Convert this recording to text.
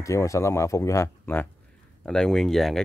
Chuyển màu xanh lá mạ phun vô ha. Nè, ở đây nguyên vàng cái.